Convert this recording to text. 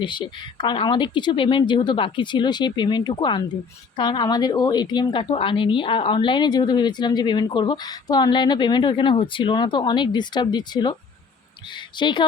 উদ্দেশ্যে, কারণ আমাদের কিছু পেমেন্ট যেহেতু বাকি ছিল, সেই পেমেন্টটুকু আনতে, কারণ আমাদের ও এটিএম কার্ডও আনেনি। আর অনলাইনে যেহেতু ভেবেছিলাম যে পেমেন্ট করব, তো অনলাইনে পেমেন্টও এখানে হচ্ছিলো না, তো অনেক ডিস্টার্ব দিচ্ছিলো। সেই।